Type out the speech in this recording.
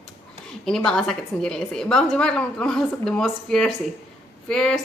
Ini bakal sakit sendiri sih. Bang, cuma termasuk the most fierce sih. Fierce.